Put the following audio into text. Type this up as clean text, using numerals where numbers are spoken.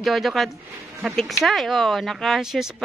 Jojo Katiksay, oh, naka-shoes pa.